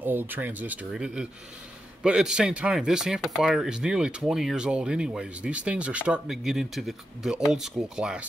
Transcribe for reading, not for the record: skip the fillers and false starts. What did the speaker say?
old transistor. But at the same time, this amplifier is nearly 20 years old anyways. These things are starting to get into the old school class.